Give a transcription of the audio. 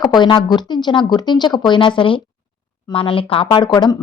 పోయినా, గుర్తించినా గుర్తించకపోయినా సరే మనల్ని కాపాడుకోవడం.